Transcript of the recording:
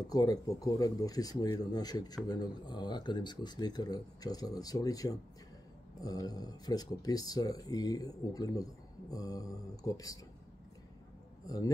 Korak po korak došli smo i do našeg čuvenog akademskog slikara Časlava Colića, freskopisca i uglednog kopista.